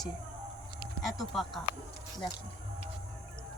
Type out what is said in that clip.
এত পাকা দেখো।